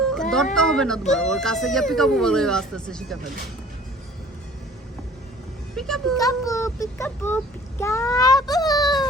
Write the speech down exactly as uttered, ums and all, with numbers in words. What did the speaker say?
ধরতে হবে না তোমার, ওর কাছে গিয়ে পিকাবু বলে আস্তে আস্তে শিখে ফেলো। Peekaboo, peekaboo, peekaboo.